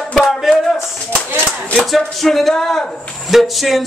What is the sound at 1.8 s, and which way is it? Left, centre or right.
A man's voice, centre.